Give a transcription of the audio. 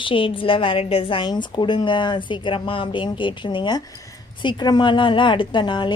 ஷேட்ஸில் வேறு டிசைன்ஸ் கொடுங்க சீக்கிரமாக அப்படின்னு கேட்டிருந்தீங்க. சீக்கிரமாலாம் இல்லை, அடுத்த நாளே.